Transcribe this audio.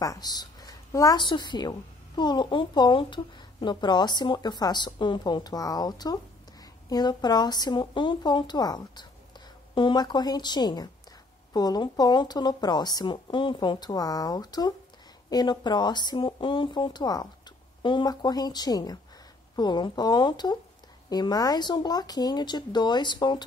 Faço. Laço o fio, pulo um ponto, no próximo eu faço um ponto alto e no próximo um ponto alto. Uma correntinha, pulo um ponto, no próximo um ponto alto e no próximo um ponto alto. Uma correntinha, pulo um ponto e mais um bloquinho de 2 pontos.